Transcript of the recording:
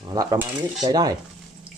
เอาละประมาณนี้ใช้ได้